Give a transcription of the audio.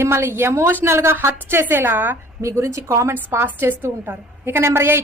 మిమ్మల్ని ఎమోషనల్ గా హర్ట్ చేసేలా మీ గురించి కామెంట్స్ పాస్ చేస్తూ ఉంటారు. ఇక నెంబర్ 8.